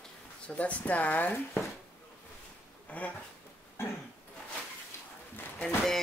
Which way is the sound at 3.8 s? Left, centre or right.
Left.